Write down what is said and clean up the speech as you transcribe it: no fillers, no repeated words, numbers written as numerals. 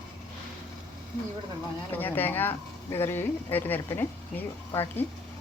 അപ്പം ഞാൻ തേങ്ങ വിതറി ഒരു നിരപ്പിന് ഇനി ബാക്കി.